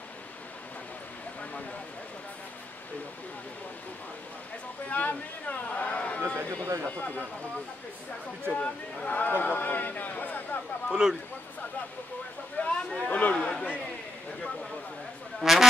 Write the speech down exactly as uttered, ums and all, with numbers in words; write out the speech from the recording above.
Ẹ sọ pé amínà. Yes, ẹ jẹ́ kó dáyà fọ́tò bẹ́ẹ̀. Picture bẹ́ẹ̀. Olórí. Olórí.